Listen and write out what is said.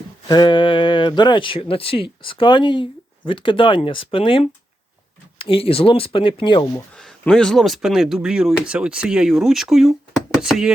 До речі, на цій сканії відкидання спини і излом спини пневмо. Ну, излом спини дублірується оцією ручкою, оцією.